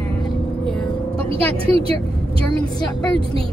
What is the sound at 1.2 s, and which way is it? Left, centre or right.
Speech, centre.